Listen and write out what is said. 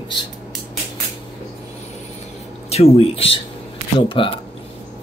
2 weeks, no pop.